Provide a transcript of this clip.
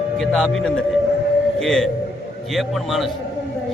કહેતા અભિનંદન છે કે જે પણ માણસ.